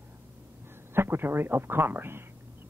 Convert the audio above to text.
Secretary of Commerce.